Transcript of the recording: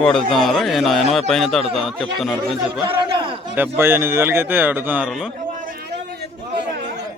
అడుగుతున్నారు. ఈయన 80 పైన అయితే అడుగుతా చెప్తున్నారు ఫ్రెండ్స్. ఇప్పుడు 78,000కి అయితే అడుగుతున్నారు వాళ్ళు.